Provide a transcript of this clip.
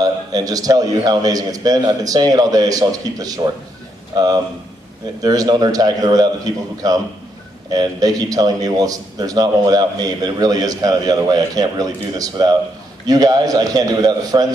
And just tell you how amazing it's been. I've been saying it all day, so I'll keep this short. There is no Nerdtacular without the people who come, and they keep telling me, well, there's not one without me, but it really is kind of the other way. I can't really do this without you guys. I can't do it without the friends.